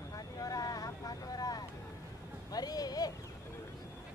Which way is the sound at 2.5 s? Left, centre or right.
Left.